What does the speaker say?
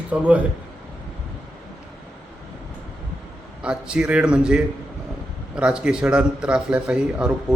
चालू आहे. आजची रेड म्हणजे राजकीय षडयंत्र असल्याचाही आरोप.